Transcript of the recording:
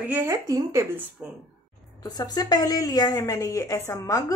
ये है 3 टेबलस्पून। तो सबसे पहले लिया है मैंने ये ऐसा मग।